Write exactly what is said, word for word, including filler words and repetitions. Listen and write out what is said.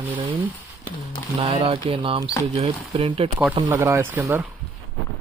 नायरा के नाम से जो है प्रिंटेड कॉटन लग रहा है इसके अंदर।